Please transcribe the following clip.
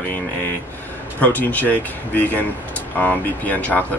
A protein shake, vegan, BPN chocolate.